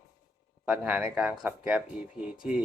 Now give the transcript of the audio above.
ปัญหาในการขับแก๊ป EP ที่